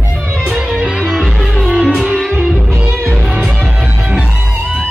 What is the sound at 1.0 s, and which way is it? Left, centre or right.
Music, centre.